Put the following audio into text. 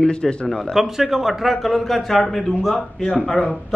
English test रहने वाला है। कम से कम 18 कलर का चार्ट मैं दूंगा। ये।